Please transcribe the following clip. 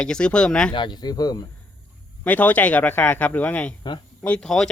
จะซื้อเพิ่มนะ อยากจะซื้อเพิ่ม ไม่ท้อใจกับราคาครับหรือว่าไง ฮะ ไม่ท้อ